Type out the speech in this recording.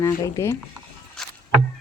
నాకైతే.